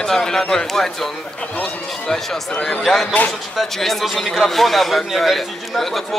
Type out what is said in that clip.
На адеквате, он должен читать сейчас рэп. Я должен читать, мне нужен микрофон, а вы мне говорите, иди нахуй.